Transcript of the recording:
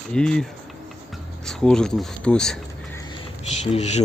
І, схоже, тут хтось ще й живе.